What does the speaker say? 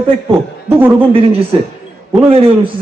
Köpek bu. Bu grubun birincisi. Bunu veriyorum size.